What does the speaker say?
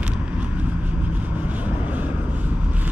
(no speech)